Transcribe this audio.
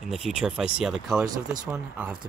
In the future, if I see other colors of this one, I'll have to